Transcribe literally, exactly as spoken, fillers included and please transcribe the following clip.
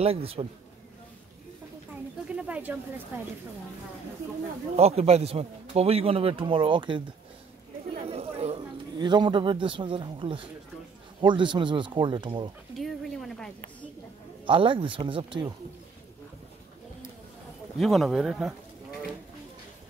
I like this one. Okay, fine. If we're gonna buy a jumper, let's buy a different one. Okay, buy this one. What were you gonna wear tomorrow? Okay. Uh, you don't want to wear this one? Hold this. Hold this one, it's cold tomorrow. Do you really want to buy this? I like this one. It's up to you. You're gonna wear it, huh?